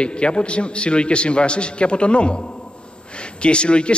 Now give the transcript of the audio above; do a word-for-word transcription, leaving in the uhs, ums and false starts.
Και από τις συλλογικές συμβάσεις και από τον νόμο. Και οι συλλογικές